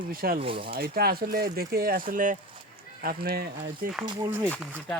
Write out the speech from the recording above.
বিশাল বড়। এটা আসলে দেখে আসলে আপনি যে কেউ বলবে, কিন্তু এটা।